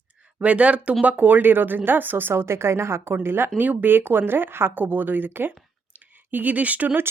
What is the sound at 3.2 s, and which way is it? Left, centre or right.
Speech, right.